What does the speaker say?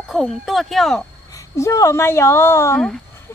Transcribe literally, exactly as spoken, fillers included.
Khủng tua theo. Yo mà yo.